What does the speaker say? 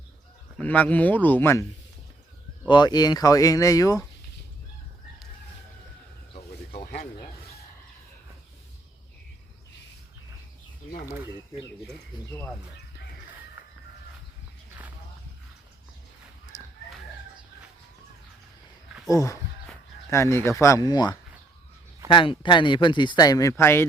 มันมักหมูลูกมัน ออกเองเข้าเองได้อยู่ เขาก็สิเข้าห้างแล้ว มันมาใหม่ก็สิตื่นก็สิได้กินคือว่านั่นแหละ โอ้ ทางนี้ก็ฟาร์มงัว ทางนี้เพิ่นสิใช้ไม้ไผ่